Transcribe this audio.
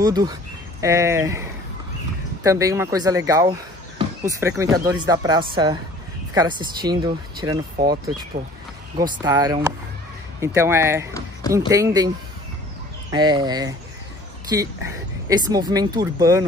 Tudo. É também uma coisa legal, os frequentadores da praça ficaram assistindo, tirando foto, tipo, gostaram. Então, entendem que esse movimento urbano